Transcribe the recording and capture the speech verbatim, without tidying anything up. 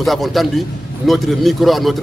Nous avons tendu notre micro à notre.